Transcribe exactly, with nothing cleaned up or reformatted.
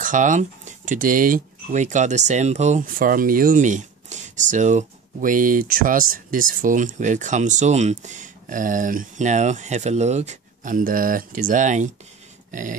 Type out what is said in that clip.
Com. Today we got the sample from Xiaomi, so we trust this phone will come soon. Uh, now have a look on the design. Uh,